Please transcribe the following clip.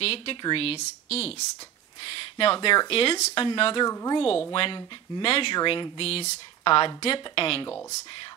Degrees east. Now there is another rule when measuring these dip angles.